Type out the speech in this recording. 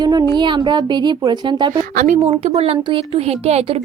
জন্য নিয়ে আমরা বেরিয়ে পড়েছিলাম। তারপর আমি মনকে বললাম তুই একটু হেঁটে আয়, তোর।